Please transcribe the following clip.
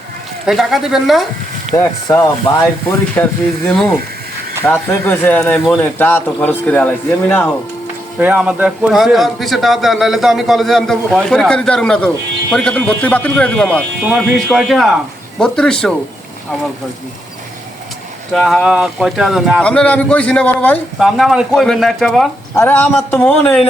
এই টাকা দিবেন না? দেখ সব ভাই পরীক্ষার ফিস দিমু, রাতে কইছে নাই মনে টা তো খরচ করে আলাইছি আমি না হোক। এই আমাদের কইছে। ফিসে টাকা দেন, নাহলে তো আমি কলেজে আমি তো পরীক্ষা দিতে পারব না, তো পরীক্ষা তুমি ভর্তি বাতিল করে দিব আমার। তোমার ফিস কয়টা? 3200। আবার কয় কি টাকা কয়টা জানে আছে? আপনারা আমি কইছি না বড় ভাই। তা আপনি আমার কইবেন না একটা বার? আরে আমার তো মনে।